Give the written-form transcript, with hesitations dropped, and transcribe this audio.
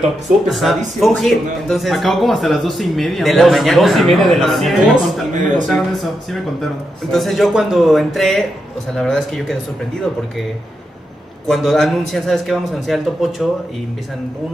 Estuvo pesadísimo. Fue un hit, entonces. Acabó como hasta las 2:30. De la mañana. 2:30 de la mañana. Sí, me contaron eso, sí me contaron. Entonces yo cuando entré, o sea, la verdad es que yo quedé sorprendido porque cuando anuncian, ¿sabes qué? Vamos a anunciar el top 8 y empiezan 1,